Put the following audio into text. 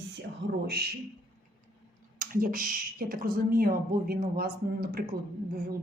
Гроші. Якщо, я так розумію, або він у вас, наприклад, був.